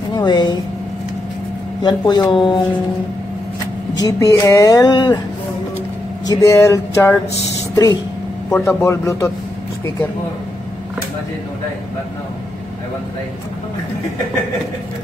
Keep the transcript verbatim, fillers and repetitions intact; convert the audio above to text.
Anyway, yan po yung J B L J B L Charge three portable Bluetooth speaker. Before, I imagine no die, but now I want to die.